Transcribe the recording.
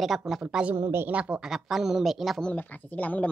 Ka kunnafoni page minnu bɛ, i n'a fɔ a ka fan minnu bɛ, i n'a fɔ minnu bɛ Faransi sigi la, minnu bɛ.